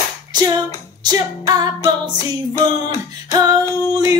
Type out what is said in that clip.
Jojo eyeballs, he won holy.